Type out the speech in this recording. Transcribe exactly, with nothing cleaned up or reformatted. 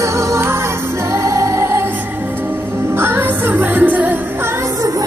I fled. I surrender, I surrender.